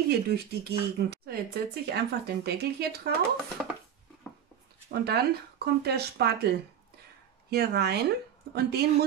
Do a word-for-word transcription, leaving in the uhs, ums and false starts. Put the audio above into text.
Hier durch die Gegend. So, jetzt setze ich einfach den Deckel hier drauf und dann kommt der Spatel hier rein und den muss